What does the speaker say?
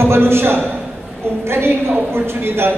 Kabalo siya kung kani nga oportunidad.